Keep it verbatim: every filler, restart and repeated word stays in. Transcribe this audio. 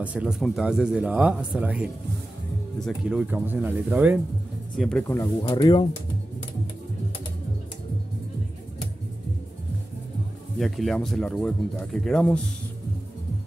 Hacer las puntadas desde la A hasta la G. Desde aquí lo ubicamos en la letra B, siempre con la aguja arriba. Y aquí le damos el largo de puntada que queramos.